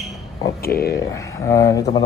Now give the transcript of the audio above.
Oke, nah, ini teman-teman.